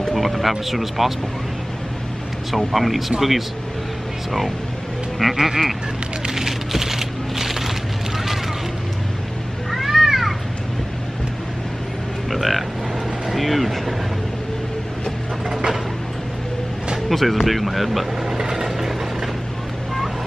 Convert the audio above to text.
We want them to have as soon as possible. So I'm gonna eat some cookies. So, Look at that. Huge. I won't say it's as big as my head, but.